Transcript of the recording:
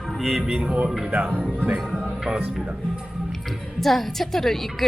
이민호입니다. 네, 반갑습니다. 자, 챕터를 이끌.